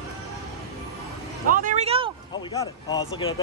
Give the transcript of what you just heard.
Oh, there we go. Oh, we got it. Oh, I was looking at that.